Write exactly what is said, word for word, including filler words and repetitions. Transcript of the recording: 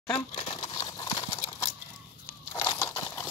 Come.